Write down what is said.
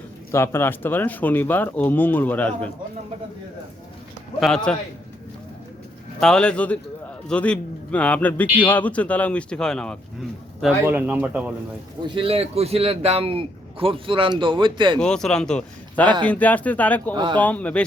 তো আপনারা আসতে পারেন, শনিবার ও মঙ্গলবারে আসবেন। আচ্ছা, তাহলে যদি যদি আপনার বিক্রি হয় বুঝছেন, তাহলে মিষ্টি খায় না আমাকে। বলেন নাম্বারটা বলেন ভাই। কুশিলের দাম খুব চূড়ান্ত, বুঝছেন? খুব চূড়ান্ত। যারা কিনতে আসছে তারা কম বেশি।